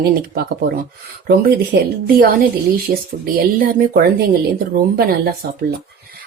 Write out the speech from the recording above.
இன்னைக்கு பார்க்க போகிறோம். ரொம்ப இது ஹெல்த்தியான டெலிஷியஸ் ஃபுட்டு. எல்லாருமே குழந்தைங்கள்லேருந்து ரொம்ப நல்லா சாப்பிட்லாம்.